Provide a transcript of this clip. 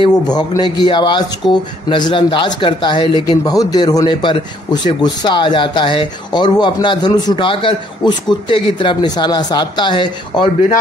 वो भौंकने की आवाज़ को नज़रअंदाज करता है, लेकिन बहुत देर होने पर उसे गुस्सा आ जाता है और वो अपना धनुष उठाकर उस कुत्ते की तरफ निशाना साधता है और बिना।